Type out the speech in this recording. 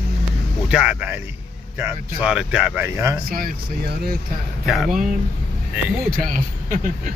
وتعب علي، تعب، صار التعب علي. ها؟ سايق سيارة تعبان. إيه. مو تعب.